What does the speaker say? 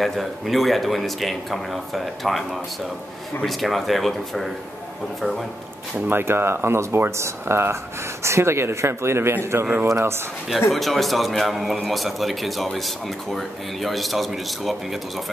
We knew we had to win this game coming off that Taunton loss, so we just came out there looking for a win. And Mike, on those boards, seems like you had a trampoline advantage over everyone else. Yeah, Coach always tells me I'm one of the most athletic kids always on the court, and he always just tells me to just go up and get those offensive.